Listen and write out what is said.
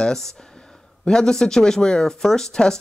This. We had the situation where our first test